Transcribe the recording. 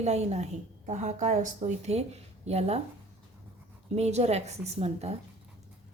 Line आहे, तर हा काय असतो इथे? याला मेजर ॲक्सिस म्हणतात.